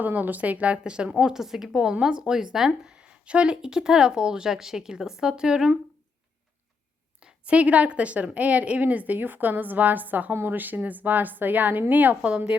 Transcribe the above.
Kalın olur sevgili arkadaşlarım. Ortası gibi olmaz. O yüzden şöyle iki tarafı olacak şekilde ıslatıyorum. Sevgili arkadaşlarım, eğer evinizde yufkanız varsa, hamur işiniz varsa, yani ne yapalım diye